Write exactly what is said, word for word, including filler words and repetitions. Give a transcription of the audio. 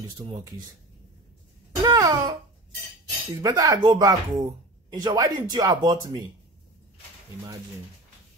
The stomach is. No, it's better I go back. Oh, in short, why didn't you abort me? Imagine.